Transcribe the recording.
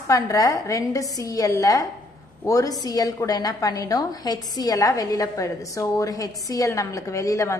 பண்ற ரெண்டு Clல ஒரு Cl கூட என்ன பண்ணிடும்? HCl வெளியில போயிடுது. ஸோ ஒரு HCl நம்மளுக்கு வெளியில.